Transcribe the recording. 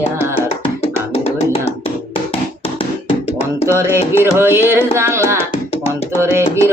আর আমি রইলাম। অন্তরে বিরহের জ্বালা, অন্তরে।